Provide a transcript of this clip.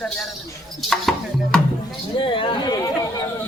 வேற எதுவும் இல்ல.